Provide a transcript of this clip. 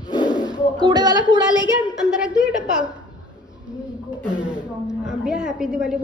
कूड़े वाला कूड़ा ले गया, अंदर रख दो ये डब्बा। भैया हैप्पी दिवाली।